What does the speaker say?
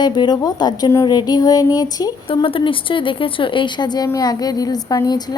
বেরোবো, তার জন্য রেডি হয়ে নিয়েছি। তোমরা তো নিশ্চয়ই দেখেছো এই সাজে আমি আগে রিলস বানিয়েছিলাম।